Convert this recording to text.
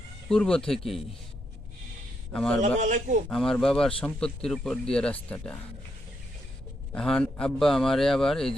পূর্ব থেকেই আমার বাবার সম্পত্তির উপর দিয়ে রাস্তাটা। এখন আব্বা আমারে আবার এই।